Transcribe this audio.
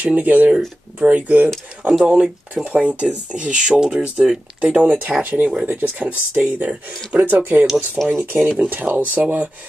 Together very good. The only complaint is his shoulders, they don't attach anywhere. They just kind of stay there. But it's okay, it looks fine. You can't even tell. So,